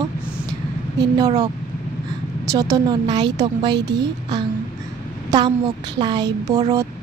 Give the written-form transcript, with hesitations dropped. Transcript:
Norok jotono nai tongbaidi ang tamo khlai boro.